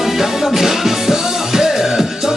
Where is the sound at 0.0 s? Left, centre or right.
Centre.